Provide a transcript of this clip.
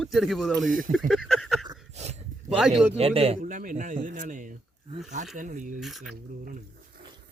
மூச்சடிக்க போகுது அவனுக்கு. வாய்க்குள்ள வச்சு. ஏட்டு. ஃபுல்லாமே என்ன இது நானே காற்று தானே அடிக்குது வீட்டில் ஒரு உருன்னு.